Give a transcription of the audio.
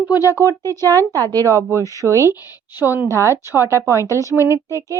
পূজা করতে চান তাদের অবশ্যই সন্ধ্যা 6টা 45 মিনিট থেকে।